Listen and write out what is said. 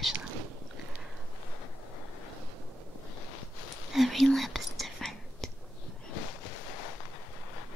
Every lamp is different.